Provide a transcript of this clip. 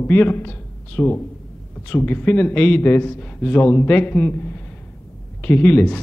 פרובירט צו געפינען עדות זאלן דעקן קהילות.